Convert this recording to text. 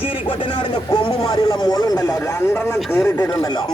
കൊറ്റനാടിന്റെ കൊമ്പ് മാറിയുള്ള മുളുണ്ടല്ലോ, രണ്ടെണ്ണം കീറിട്ടിട്ടുണ്ടല്ലോ.